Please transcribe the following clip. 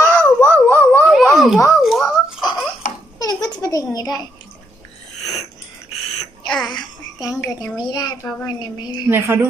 ว้าวว้าวว้าวว้าวว้าวว้าว ไม่นึกว่าจะเป็นอย่างนี้ได้ ยังเกิดยังไม่ได้เพราะมันยังไม่ได้ ไหนเขาดู